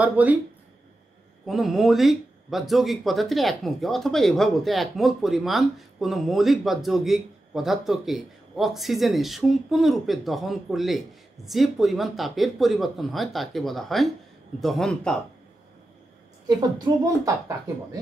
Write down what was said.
বলি, কোনো মৌলিক বা যৌগিক পদার্থের এক মোলকে, অথবা এভাবে বলতে এক মোল পরিমাণ কোনো মৌলিক বা যৌগিক পদার্থকে অক্সিজেনে সম্পূর্ণরূপে দহন করলে যে পরিমাণ তাপের পরিবর্তন হয় তাকে বলা হয় দহন তাপ। এরপর দ্রবণ তাপ কাকে বলে?